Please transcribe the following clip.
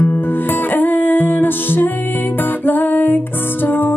And I shake like a stone.